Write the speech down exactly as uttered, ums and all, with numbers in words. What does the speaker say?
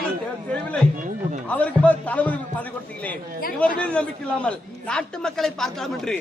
தெரியவில்லை. அவருக்கு மேல் தளபதி பதவி கொடுத்தீங்களே, இவர் மீது நம்பிக்கை இல்லாமல் நாட்டு மக்களை பார்க்கலாம் என்று.